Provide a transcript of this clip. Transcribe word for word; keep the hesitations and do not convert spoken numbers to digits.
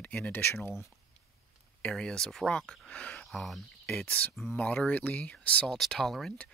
in additional areas of rock. Um, it's moderately salt tolerant.